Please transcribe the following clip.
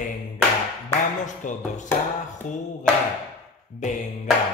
Venga, vamos todos a jugar. Venga.